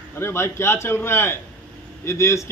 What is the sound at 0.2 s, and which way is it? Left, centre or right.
A man's voice, left.